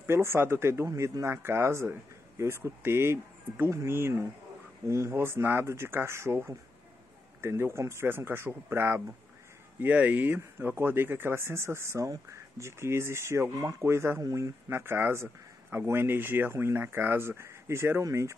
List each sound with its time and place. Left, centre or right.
0.0 s speech: right